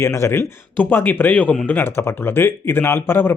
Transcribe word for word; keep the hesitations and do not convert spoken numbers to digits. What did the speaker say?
நகரில் துப்பாக்கி பிரயோகம் ஒன்று நடத்தப்பட்டுள்ளது. இதனால் பரபரப்பு.